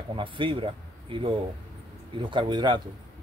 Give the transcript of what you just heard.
Con la fibra y los carbohidratos.